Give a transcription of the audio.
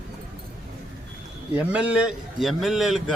ఎమ్మెల్యేలకు.